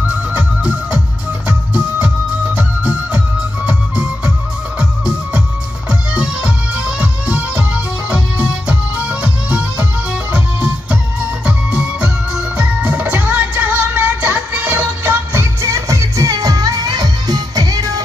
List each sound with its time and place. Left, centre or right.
0.1 s music: right
15.6 s music: right